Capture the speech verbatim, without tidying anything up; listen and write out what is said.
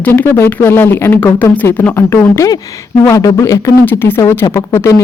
అర్జెంటుగా బయటకు వెళ్ళాలి అని గౌతమ్ సీతను అంటూ ఉంటే, నువ్వు ఆ డబ్బులు ఎక్కడి నుంచి తీసావో చెప్పకపోతే.